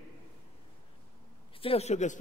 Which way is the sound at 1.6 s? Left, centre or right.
Centre.